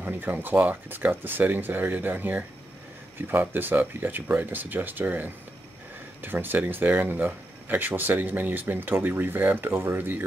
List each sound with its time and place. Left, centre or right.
0.0 s speech: right